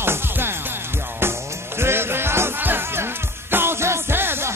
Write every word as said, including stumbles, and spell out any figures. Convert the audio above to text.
House down, y'all. Tear the house down. Don't just tear the